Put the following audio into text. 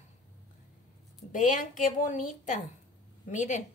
Vean qué bonita. Miren.